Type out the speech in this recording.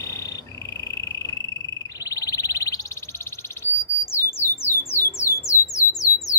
(no speech)